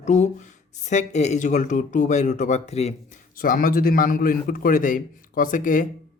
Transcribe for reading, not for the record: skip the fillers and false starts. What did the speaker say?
2 sec A is equal to 2 by root over 3. So আমরা যদি মানগুলো ইনপুট করে দেই, কসেক এ।